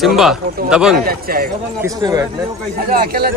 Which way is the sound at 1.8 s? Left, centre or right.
Centre.